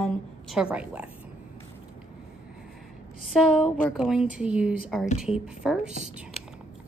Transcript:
To write with. So we're going to use our tape first.